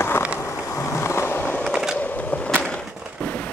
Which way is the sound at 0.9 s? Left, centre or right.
Left.